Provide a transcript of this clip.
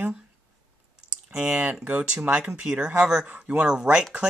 And go to My Computer. However, you want to right click.